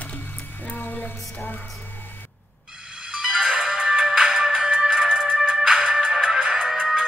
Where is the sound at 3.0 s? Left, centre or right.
Centre.